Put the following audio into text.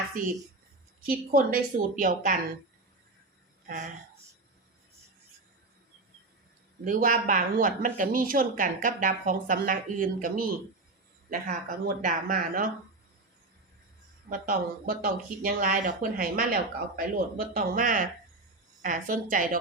สิคิดค้นได้สูตรเดียวกัน หรือว่าบางงวดมันก็มีชนกันกับดับของสำนักอื่นก็มีนะคะ ก็งดดราม่าเนาะ บ่ต้องคิดหยังหลายดอก เพิ่นให้มาแล้วก็เอาไปโลด บ่ต้องมาสนใจดอก